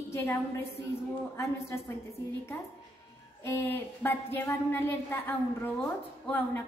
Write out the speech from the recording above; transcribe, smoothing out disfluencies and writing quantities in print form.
Llega un residuo a nuestras fuentes hídricas, va a llevar una alerta a un robot o a una.